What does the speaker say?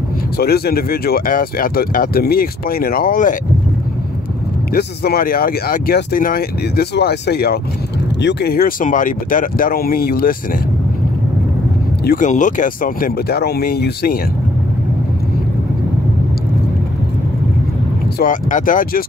So this individual asked, after me explaining all that, this is somebody, I guess they not, this is why I say, y'all, you can hear somebody, but that don't mean you listening. You can look at something, but that don't mean you seeing. So after I just